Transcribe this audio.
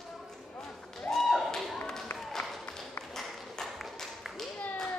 Yeah.